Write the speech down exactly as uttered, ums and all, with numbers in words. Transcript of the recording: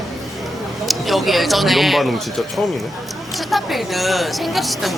여기 예전에 이런 반응 진짜 처음이네. 스타필드 생겼을 때.